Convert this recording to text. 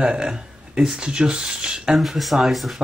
Is to just emphasise the